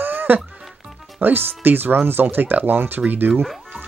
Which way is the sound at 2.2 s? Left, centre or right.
Right.